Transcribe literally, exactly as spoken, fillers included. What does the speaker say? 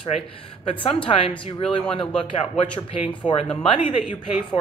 Right? But sometimes you really want to look at what you're paying for, and the money that you pay for.